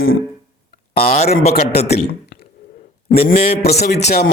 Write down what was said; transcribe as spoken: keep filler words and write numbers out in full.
ആരംഭഘട്ടത്തിൽ നിന്നെ പ്രസവിച്ച.